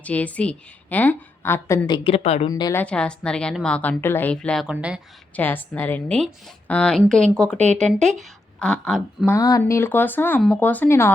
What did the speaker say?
చేసి అతని దగ్గర పడుండేలా చేస్తున్నారు కానీ మాకంటూ లైఫ్ లేకుండా చేస్తున్నారండి. ఇంకా ఇంకొకటి ఏంటంటే మా అన్నయ్యల కోసం, అమ్మ కోసం నేను.